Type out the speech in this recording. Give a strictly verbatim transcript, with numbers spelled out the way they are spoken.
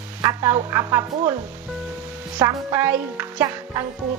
atau apapun sampai cah kangkung.